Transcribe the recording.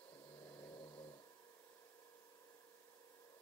(no speech)